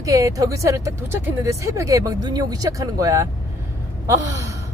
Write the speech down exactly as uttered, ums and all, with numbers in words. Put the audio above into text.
덕유산을 딱 도착했는데 새벽에 막 눈이 오기 시작하는 거야. 아.